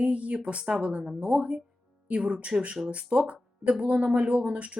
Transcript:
Її поставили на ноги і, вручивши листок, де було намальовано, що